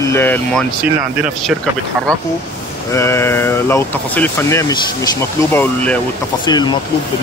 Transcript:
المهندسين اللي عندنا في الشركة بيتحركوا. لو التفاصيل الفنية مش مطلوبه والتفاصيل المطلوب.